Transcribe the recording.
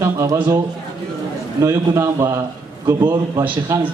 Avazo noyo kunam ва Gubur ва Shixan.